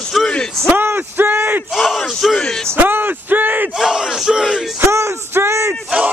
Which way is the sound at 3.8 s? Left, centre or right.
Centre.